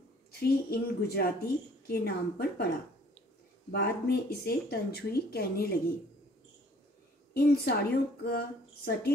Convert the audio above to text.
3 इन गुजराती के नाम पर पड़ा। बाद में इसे तंछुई कहने लगे। इन साड़ियों का सटे।